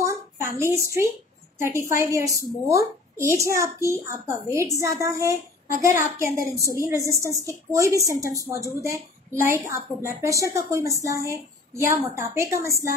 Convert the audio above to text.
Family history, 35 years more age है आपकी, आपका वेट ज़्यादा है, अगर आपके अंदर इंसुलिन रेजिस्टेंस के कोई भी सिम्टम्स मौजूद है, लाइक आपको ब्लड प्रेशर का कोई मसला है या मोटापे का मसला।